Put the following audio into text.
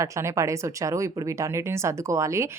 అట్లనే పడేసొచ్చారు. ఇప్పుడు వీటన్నిటిని సర్దుకోవాలి.